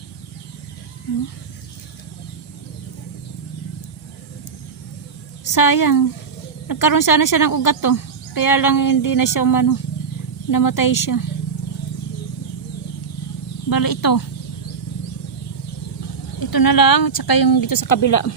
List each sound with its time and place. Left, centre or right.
5.5 s speech: left
13.7 s speech: left
16.5 s speech: left